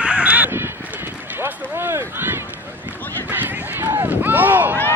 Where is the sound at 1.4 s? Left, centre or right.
Right.